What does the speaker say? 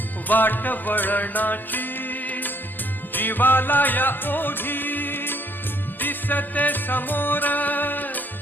वाट वळणाची जीवाला या ओढी दिसते समोर.